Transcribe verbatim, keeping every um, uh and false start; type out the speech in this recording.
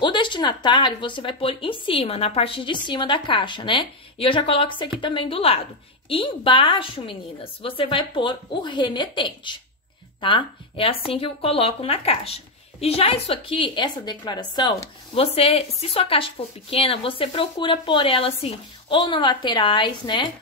O destinatário, você vai pôr em cima, na parte de cima da caixa, né? E eu já coloco isso aqui também do lado. E embaixo, meninas, você vai pôr o remetente, tá? É assim que eu coloco na caixa. E já isso aqui, essa declaração, você, se sua caixa for pequena, você procura pôr ela assim, ou nas laterais, né?